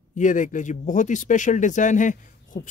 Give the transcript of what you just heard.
ये देख लीजिए, बहुत ही स्पेशल डिज़ाइन है।